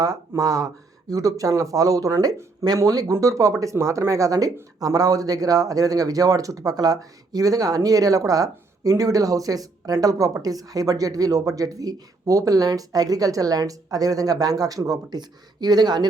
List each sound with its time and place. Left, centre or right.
0.0 s speech: right